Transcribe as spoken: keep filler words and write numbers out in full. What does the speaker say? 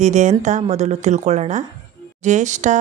ಅಂತ ಮೊದಲು ತಿಳ್ಕೊಳ್ಳೋಣ. ಜ್ಯೇಷ್ಠ.